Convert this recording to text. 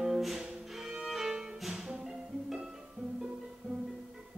(no speech)